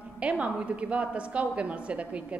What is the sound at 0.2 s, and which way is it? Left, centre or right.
A woman's voice, right.